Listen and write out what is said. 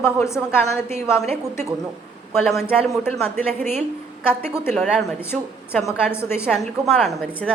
മഹോത്സവം കാണാനെത്തിയ യുവാവിനെ കുത്തിക്കൊന്നു. കൊല്ലം അഞ്ചാലുമൂട്ടിൽ മദ്യലഹരിയിൽ കത്തിക്കുത്തിൽ ഒരാൾ മരിച്ചു. ചമ്മക്കാട് സ്വദേശി അനിൽകുമാറാണ് മരിച്ചത്.